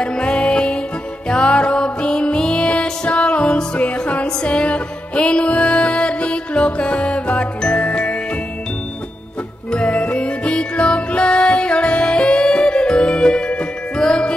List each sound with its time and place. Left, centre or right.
0.0 s music: centre
7.6 s jingle: centre
9.7 s music: left